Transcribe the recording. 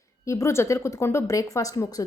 ಇಬ್ಬರು ಜೊತೆಲಿ ಕುತ್ಕೊಂಡು ಬ್ರೇಕ್ಫಾಸ್ಟ್ ಮುಗಿಸಿದ್ರು.